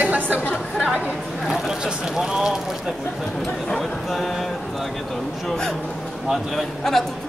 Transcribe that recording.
Tyhle se můžu chránit. No to je přesně ono, pojďte, pojďte, pojďte, pojďte, tak je to růžový, ale to nevadí. A na tu.